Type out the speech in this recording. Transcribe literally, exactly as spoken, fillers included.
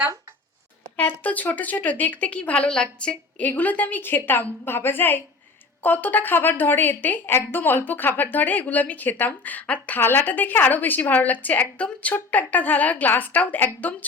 এত ছোট ছোট দেখতে কি ভালো লাগছে, এগুলোতে আমি খেতাম, ভাবা যায় কতটা খাবার ধরে এতে, একদম অল্প খাবার ধরে, এগুলো আমি খেতাম। আর থালাটা দেখে আরো বেশি ভালো লাগছে, একদম ছোট্ট একটা থালার গ্লাসটাও একদম।